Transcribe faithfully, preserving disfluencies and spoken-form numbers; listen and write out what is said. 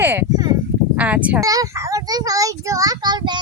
আচ্ছা। আমাদের সবাই দোয়া করবে।